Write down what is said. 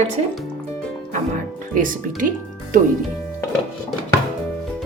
গেছে, আমার রেসিপিটি তৈরি।